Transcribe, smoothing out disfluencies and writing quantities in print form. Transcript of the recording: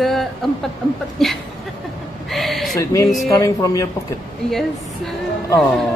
Keempat-empatnya. So it means coming from your pocket? Yes. Oh.